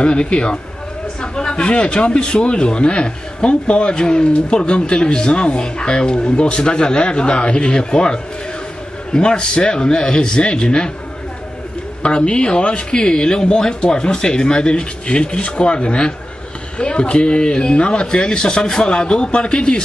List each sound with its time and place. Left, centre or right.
0.0 s speech: left
12.0 s speech: left